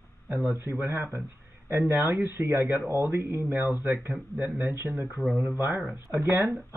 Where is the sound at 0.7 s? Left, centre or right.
Right.